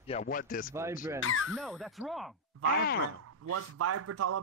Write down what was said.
Yeah, what Discord? Vibrant. No, that's wrong. Vibrant. What's vibrant all